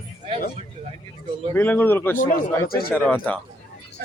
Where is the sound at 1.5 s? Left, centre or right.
Centre.